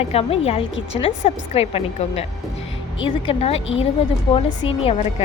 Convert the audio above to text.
மறக்காமல் யாழ் கிச்சனை சப்ஸ்கிரைப் பண்ணிக்கோங்க. இதுக்கு நான் 20 போல் சீனி அவரைக்காய்.